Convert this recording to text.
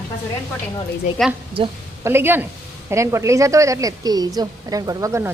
પાછો રેનકોટ ન લઈ જાય કા? જો પલળી ગયો ને, રેનકોટ લઈ જતો હોય તો એટલે જ કે જો રેનકોટ વગરનો.